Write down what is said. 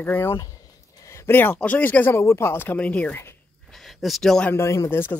The ground. But yeah, I'll show you guys how my woodpile is coming in here. This still, I haven't done anything with this because